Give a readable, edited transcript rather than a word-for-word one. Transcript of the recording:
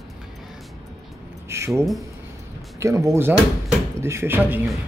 Show. Aqui eu não vou usar, eu deixo fechadinho aí.